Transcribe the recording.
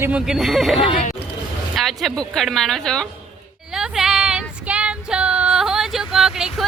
મૂકીને. આ છે ભૂખડ માણસો. હેલો ફ્રેન્ડ્સ, કેમ છો? હું છું કોકડી.